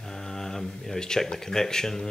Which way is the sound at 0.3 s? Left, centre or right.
Centre.